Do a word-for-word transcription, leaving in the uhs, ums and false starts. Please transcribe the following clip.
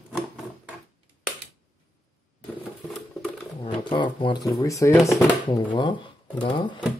Gata, acum ar trebui să iasă cumva, da?